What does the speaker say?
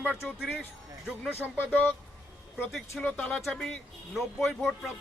নম্বর 34, যুগ্ম সম্পাদক, প্রতীক ছিল তালাচাবি, 90 ভোট প্রাপ্ত।